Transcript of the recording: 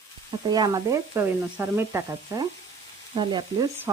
आता यामध्ये चवीनुसार मीठ टाकायचं आहे. झाली आपली.